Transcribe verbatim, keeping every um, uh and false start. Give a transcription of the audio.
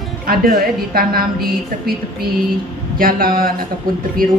Ada eh, ditanam di tepi-tepi jalan ataupun tepi rumah.